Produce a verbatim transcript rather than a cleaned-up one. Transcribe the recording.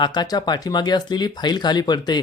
काकाच्या पाठीमागे असलेली फाईल खाली पडते.